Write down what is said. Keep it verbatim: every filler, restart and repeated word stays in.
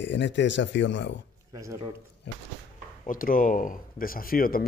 En este desafío nuevo. Gracias, Roberto. Otro desafío también.